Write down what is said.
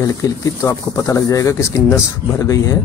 हल्की हल्की, तो आपको पता लग जाएगा कि इसकी नस भर गई है।